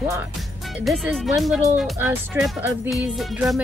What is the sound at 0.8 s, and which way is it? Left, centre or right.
Speech, centre.